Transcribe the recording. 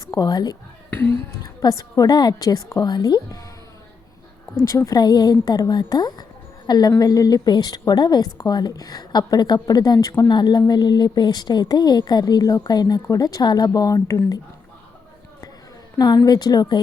వేసుకోవాలి. పసుపు కూడా యాడ్ చేసుకోవాలి. కొంచెం ఫ్రై అయిన తర్వాత అల్లం వెల్లుల్లి పేస్ట్ కూడా వేసుకోవాలి. అప్పటికప్పుడు దంచుకున్న అల్లం వెల్లుల్లి పేస్ట్ అయితే ఏ కర్రీలోకైనా కూడా చాలా బాగుంటుంది. నాన్ వెజ్లోకి.